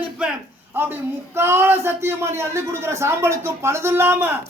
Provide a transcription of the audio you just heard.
நிற்பேன். அப்படி முக்கால சத்தியமா நீ அள்ளி கொடுக்குற சாம்பலுக்கு பழுது இல்லாம.